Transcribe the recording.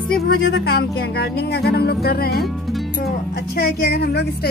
इसलिए बहुत ज़्यादा काम किया। गार्डनिंग अगर हम लोग कर रहे हैं तो अच्छा है कि अगर हम लोग इस टाइप।